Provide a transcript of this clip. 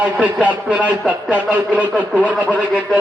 Champion आहे, 97 किलोचं सुवर्ण पदक घेतलेलं.